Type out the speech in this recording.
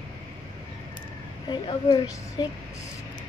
9 over 6.